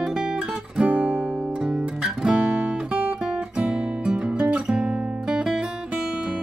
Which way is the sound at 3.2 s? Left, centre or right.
Centre.